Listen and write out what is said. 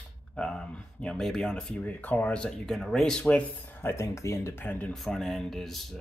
You know, maybe on a few of your cars that you're going to race with, I think the independent front end is